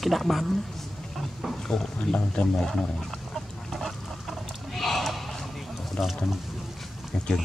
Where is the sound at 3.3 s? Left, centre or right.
Centre.